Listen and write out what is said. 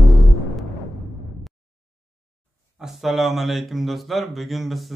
Assalomu alaykum do'stlar. Bugun biz